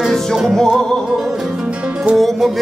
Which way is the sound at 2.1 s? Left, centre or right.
Centre.